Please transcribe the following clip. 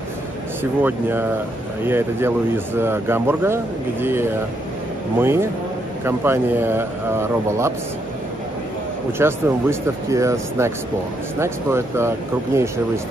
Сегодня я это делаю из Гамбурга, где мы, компания RoboLabs, участвуем в выставке SNAXPO. SNAXPO – это крупнейшая выставка.